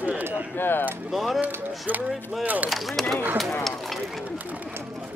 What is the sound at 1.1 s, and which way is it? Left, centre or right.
Speech, centre.